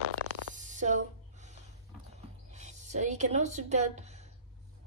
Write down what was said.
So you can also build.